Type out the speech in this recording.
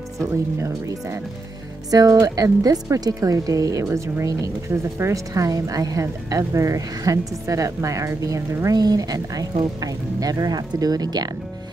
Absolutely no reason. So, and this particular day, it was raining, which was the first time I have ever had to set up my RV in the rain, and I hope I never have to do it again.